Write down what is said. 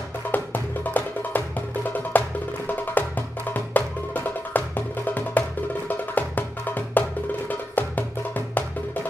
(no speech)